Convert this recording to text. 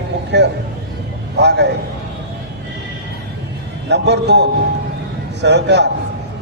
मुख्य भाग आहे. नंबर 2, सहकार.